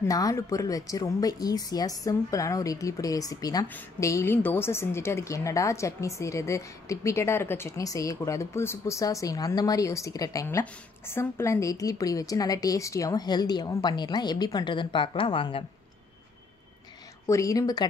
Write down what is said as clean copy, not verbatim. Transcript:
4 பொருள் வச்சு ரொம்ப ஈஸியாக சிம்பிளான ஒரு இட்லி பொடி ரெசிபி தான். டெய்லியும் தோசை செஞ்சுட்டு அதுக்கு என்னடா சட்னி செய்கிறது, ரிப்பீட்டடாக இருக்க சட்னி செய்யக்கூடாது, புதுசு புதுசாக செய்யணும், அந்த மாதிரி யோசிக்கிற டைமில் சிம்பிளாக இந்த இட்லி பொடி வச்சு நல்லா டேஸ்டியாகவும் ஹெல்த்தியாகவும் பண்ணிடலாம். எப்படி பண்ணுறதுன்னு பார்க்கலாம் வாங்க. ஒரு இரும்பு